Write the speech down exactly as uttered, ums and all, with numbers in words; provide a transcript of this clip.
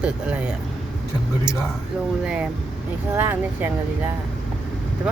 ตึกอะไรอะ ชังกรีล่า โรงแรมในข้างล่างเนี่ยแชงกรีล่า